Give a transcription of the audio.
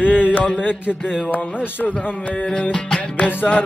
یاله که دیوانه شدم می‌ره به سر.